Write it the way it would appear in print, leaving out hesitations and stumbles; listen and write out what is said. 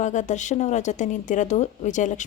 ಇವಾಗ ದರ್ಶನ್ ಅವರ ಜೊತೆ ನಿಂತಿರೋದು ವಿಜಯಲಕ್ಷ್ಮಿ.